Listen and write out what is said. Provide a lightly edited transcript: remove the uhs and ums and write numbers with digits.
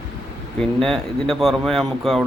പിന്നെ ഇതിന്റെ പുറമെ നമുക്ക് അവിടെ.